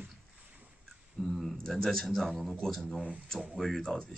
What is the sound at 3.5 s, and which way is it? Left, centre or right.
Speech, centre.